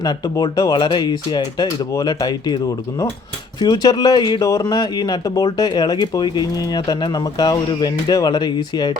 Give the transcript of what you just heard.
Nut bolt വളരെ easy ആയിട്ട് ഇതുപോലെ ടൈറ്റ് ചെയ്ത് കൊടുക്കുന്നു. ഫ്യൂച്ചറിൽ ഈ ഡോറിന് ഈ നട്ട് ബോൾട്ട് ഇളകി പോയി കഴിഞ്ഞ് കഴിഞ്ഞാൽ തന്നെ നമുക്ക് ആ ഒരു വെൻറ്റ് വളരെ ഈസി ആയിട്ട്